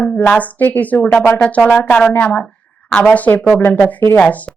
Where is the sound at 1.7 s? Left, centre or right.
Left.